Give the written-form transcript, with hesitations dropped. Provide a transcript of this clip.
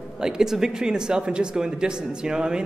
Like, it's a victory in itself and just going the distance, you know what I mean?